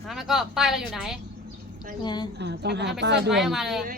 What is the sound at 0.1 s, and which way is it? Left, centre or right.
Speech, centre.